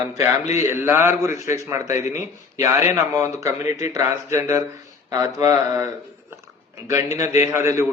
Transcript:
ನನ್ನ ಫ್ಯಾಮಿಲಿ ಎಲ್ಲಾರ್ಗೂ ರಿಕ್ವೆಸ್ಟ್ ಮಾಡ್ತಾ ಇದ್ದೀನಿ, ಯಾರೇ ನಮ್ಮ ಒಂದು ಕಮ್ಯುನಿಟಿ ಟ್ರಾನ್ಸ್ಜೆಂಡರ್ ಅಥವಾ ಗಂಡಿನ ದೇಹದಲ್ಲಿ.